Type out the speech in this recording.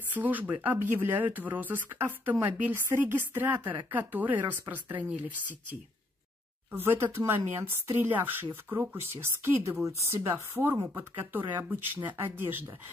Службы объявляют в розыск автомобиль с регистратора, который распространили в сети. В этот момент стрелявшие в Крокусе скидывают с себя форму, под которой обычная одежда,